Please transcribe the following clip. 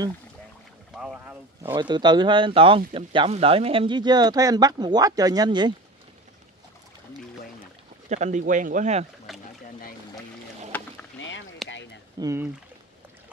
Bao la luôn. Rồi từ từ thôi anh Toàn, chậm chậm đợi mấy em chứ thấy anh bắt mà quá trời nhanh vậy. Anh đi quen rồi. Chắc anh đi quen quá ha. Mình ở trên đây mình đi mình né mấy cái cây nè. Ừ.